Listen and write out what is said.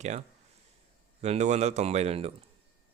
292.